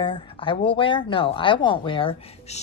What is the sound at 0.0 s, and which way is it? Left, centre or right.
Speech, centre.